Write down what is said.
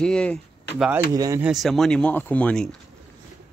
هي بعدها لأن هسه money ما اكو money.